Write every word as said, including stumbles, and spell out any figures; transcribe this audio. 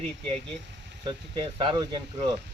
ರೀತಿಯಾಗಿ ಸ್ವಚ್ಛತೆ ಸಾರ್ವಜನಿಕರು.